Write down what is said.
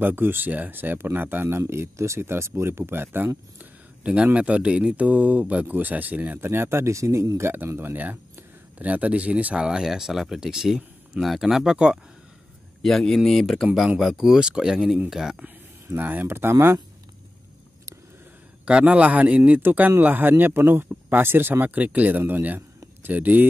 Bagus ya. Saya pernah tanam itu sekitar 10.000 batang. Dengan metode ini tuh bagus hasilnya. Ternyata di sini enggak teman-teman ya. Ternyata di sini salah ya, salah prediksi. Nah, kenapa kok yang ini berkembang bagus, kok yang ini enggak? Nah, yang pertama karena lahan ini tuh kan lahannya penuh pasir sama kerikil ya teman-teman ya. Jadi